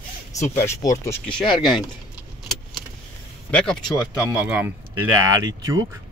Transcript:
Szuper sportos kis járgányt. Bekapcsoltam magam, leállítjuk.